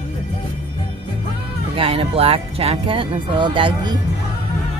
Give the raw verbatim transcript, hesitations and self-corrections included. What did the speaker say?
The guy in a black jacket and his little doggy.